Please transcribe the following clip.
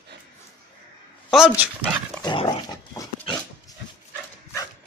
Ouch!